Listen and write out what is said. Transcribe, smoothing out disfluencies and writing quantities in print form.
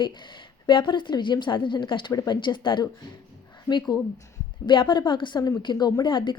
వ్యాపారస్తులు విజయం సాధించడానికి కష్టపడి పనిచేస్తారు. మీకు వ్యాపార భాగస్వాములు ముఖ్యంగా ఉమ్మడి ఆర్థిక.